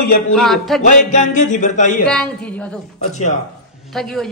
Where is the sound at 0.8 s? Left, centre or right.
Centre.